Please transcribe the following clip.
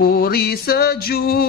Puri sejuk.